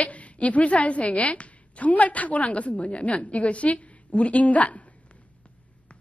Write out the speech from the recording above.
이 불살생에 정말 탁월한 것은 뭐냐면 이것이 우리 인간.